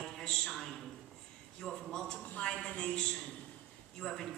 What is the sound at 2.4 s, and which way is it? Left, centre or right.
Speech, left.